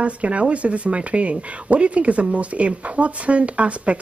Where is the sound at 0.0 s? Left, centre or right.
Right.